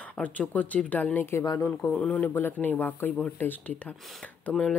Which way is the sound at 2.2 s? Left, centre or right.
Left.